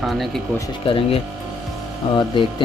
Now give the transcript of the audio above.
खाने की कोशिश करेंगे और देखते।